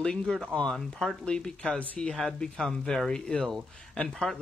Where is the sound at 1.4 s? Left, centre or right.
Centre.